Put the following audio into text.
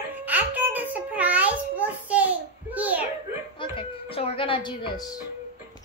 After the surprise, we'll sing here. Okay, so we're gonna do this.